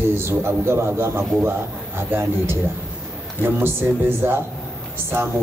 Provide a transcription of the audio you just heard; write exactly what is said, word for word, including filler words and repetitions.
Ezo ago gaba ag'amagoba agandeetera ne musembeza saamu.